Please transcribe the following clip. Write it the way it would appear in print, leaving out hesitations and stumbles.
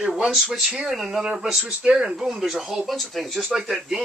One switch here and another switch there, and boom, there's a whole bunch of things, just like that game.